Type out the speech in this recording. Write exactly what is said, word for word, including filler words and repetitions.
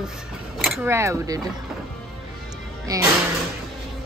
Crowded. And